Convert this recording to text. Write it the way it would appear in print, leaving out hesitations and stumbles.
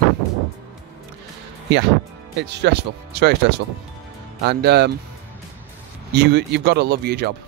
Yeah, it's stressful. It's very stressful. And you've got to love your job.